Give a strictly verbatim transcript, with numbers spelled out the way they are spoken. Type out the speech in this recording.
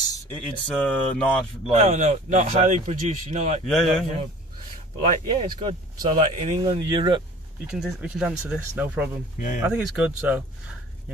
It's uh, not like No, no, not highly produced. You know, like not Yeah, yeah, yeah. From a- but like, yeah, it's good. So like in England, Europe, you can we can dance to this, no problem. Yeah, yeah. I think it's good. So.